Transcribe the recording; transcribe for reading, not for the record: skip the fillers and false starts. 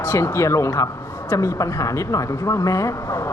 Change เกียร์ลงครับ จะมีปัญหานิดหน่อยตรงที่ว่าแม้